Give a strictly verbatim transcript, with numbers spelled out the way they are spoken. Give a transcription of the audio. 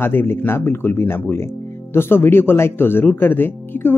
महादेव लिखना बिल्कुल भी ना भूलें। दोस्तों वीडियो को लाइक तो जरूर कर दें क्योंकि।